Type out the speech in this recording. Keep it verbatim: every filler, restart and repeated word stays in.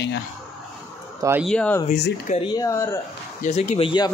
तो आइए और विज़िट करिए। और जैसे कि भैया।